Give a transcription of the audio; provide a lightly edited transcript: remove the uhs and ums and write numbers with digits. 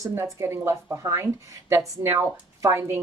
That's getting left behind, that's now finding